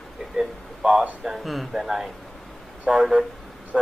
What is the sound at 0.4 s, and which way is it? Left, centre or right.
A man's voice, centre.